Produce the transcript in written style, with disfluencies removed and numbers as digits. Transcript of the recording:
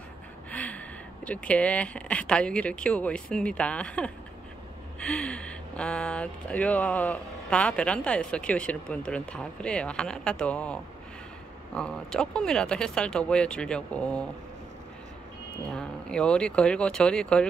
이렇게 다육이를 키우고 있습니다. 다 베란다에서 키우시는 분들은 다 그래요. 하나라도 조금이라도 햇살 더 보여주려고 그냥 요리 걸고 저리 걸고.